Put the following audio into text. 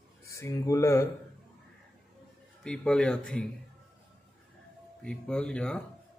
Singular people या thing, people या।